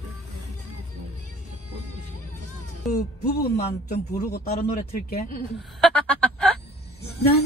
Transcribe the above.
그 부분만 좀 부르고 다른 노래 틀게. 난.